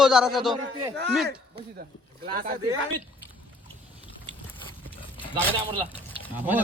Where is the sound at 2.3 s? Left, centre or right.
Right.